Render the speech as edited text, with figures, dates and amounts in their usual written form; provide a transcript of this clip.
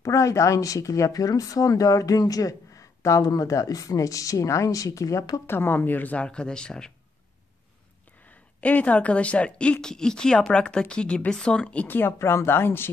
Burayı da aynı şekilde yapıyorum. Son dördüncü dalımı da üstüne çiçeğin aynı şekilde yapıp tamamlıyoruz arkadaşlar. Evet arkadaşlar, ilk iki yapraktaki gibi son iki yaprağım da aynı şekilde.